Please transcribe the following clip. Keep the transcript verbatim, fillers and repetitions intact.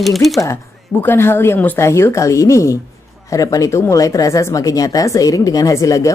Ranking FIFA bukan hal yang mustahil kali ini. Harapan itu mulai terasa semakin nyata seiring dengan hasil laga.